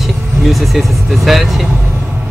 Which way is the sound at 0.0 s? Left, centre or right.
Centre.